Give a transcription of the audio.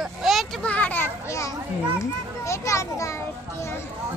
Eight बाहर आती है, एट अंदर आती है।